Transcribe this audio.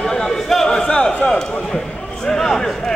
What's up?